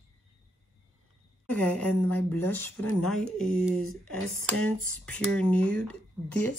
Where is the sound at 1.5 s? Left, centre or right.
Centre.